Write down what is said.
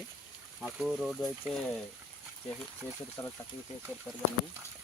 మాకు రోడ్డు అయితే చేశారు సార్, చక్కగా చేశారు సార్. కానీ.